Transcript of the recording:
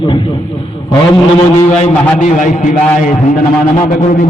ઓમ નમો દેવાય મહાદેવાય શિવાય સંત નમઃ નમઃ ભગવતી.